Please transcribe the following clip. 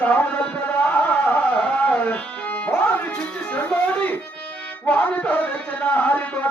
వాని చిచ్చి సెల్లోడి వాని తల తెచ్చిన హరికోట.